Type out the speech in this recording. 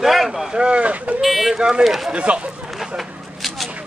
Sir Origami. Yes, sir.